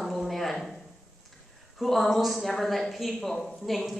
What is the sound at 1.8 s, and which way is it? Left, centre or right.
A woman's voice, centre.